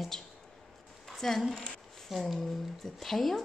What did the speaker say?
Then for the tail.